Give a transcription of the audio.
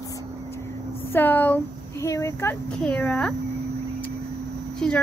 So here we've got Kira. She's